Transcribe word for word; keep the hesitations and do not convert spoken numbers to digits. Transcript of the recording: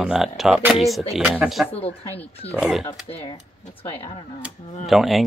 On that top piece But there is, like, at the end. This little tiny piece Probably. Up there. That's why, I don't know. Don't angle.